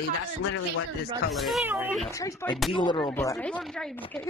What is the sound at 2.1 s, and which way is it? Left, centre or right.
Speech, centre.